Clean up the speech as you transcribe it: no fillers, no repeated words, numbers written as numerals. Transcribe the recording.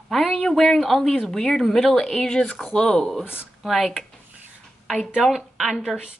Why are you wearing all these weird Middle Ages clothes? Like, I don't understand.